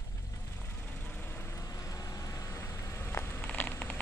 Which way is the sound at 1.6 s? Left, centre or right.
Left.